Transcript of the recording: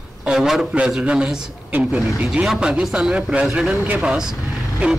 Over president has impunity. जी हाँ, पाकिस्तान में president के पास।